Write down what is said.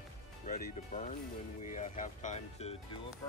ready to burn when we have time to do a burn.